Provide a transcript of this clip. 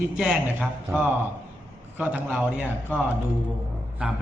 ที่แจ้งนะครับ ก็ทางเราเนี่ยก็ดูตาม